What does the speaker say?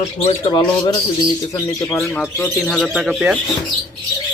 খুব একটা ভালো হবে না, যদি নিতে চান নিতে পারেন, মাত্র 3000 টাকা পেয়ার।